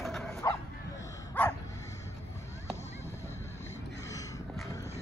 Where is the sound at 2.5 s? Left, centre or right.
Left.